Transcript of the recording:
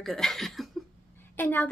Good. And now